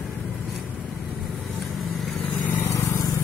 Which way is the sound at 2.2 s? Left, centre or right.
Left.